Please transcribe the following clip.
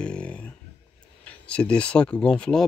C'est des sacs gonflables.